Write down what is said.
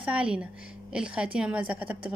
أفعالنا. الخاتمة، ماذا كتبت في؟